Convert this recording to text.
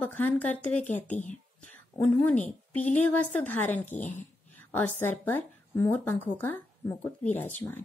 बखान करते हुए कहती हैं, उन्होंने पीले वस्त्र धारण किए हैं और सर पर मोर पंखों का मुकुट विराजमान।